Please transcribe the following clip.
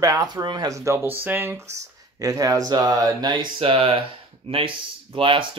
Bathroom has double sinks. It has nice glass